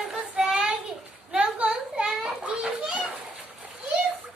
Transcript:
Não consegue, não consegue. Isso.